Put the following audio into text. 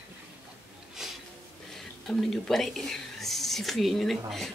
Am na ñu bari si fii ñu ne.